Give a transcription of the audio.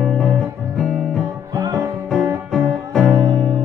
(no speech)